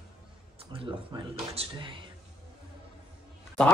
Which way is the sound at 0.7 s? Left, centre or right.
Centre.